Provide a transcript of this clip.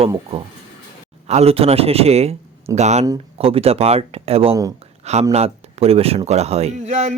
প্রমুখ। আলোচনা শেষে গান, কবিতা পাঠ এবং হামনাত পরিবেশন করা হয়।